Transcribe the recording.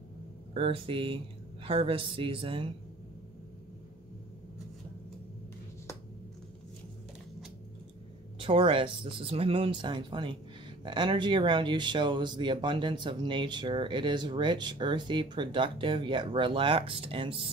Earthy, harvest season. Taurus, this is my moon sign, funny. The energy around you shows the abundance of nature. It is rich, earthy, productive, yet relaxed and